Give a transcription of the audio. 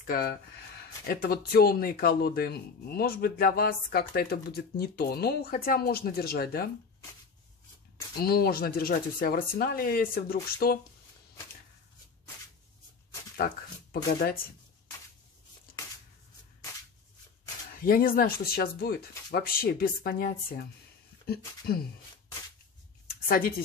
Это вот темные колоды. Может быть, для вас как-то это будет не то. Ну, хотя можно держать, да? Можно держать у себя в арсенале, если вдруг что. Так, погадать. Я не знаю, что сейчас будет. Вообще, без понятия. Садитесь.